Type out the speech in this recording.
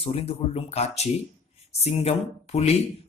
சொரிந்து கொள்ளும் காட்சி, சிங்கம், புலி,